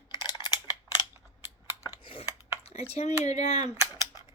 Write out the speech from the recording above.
Açamıyorum.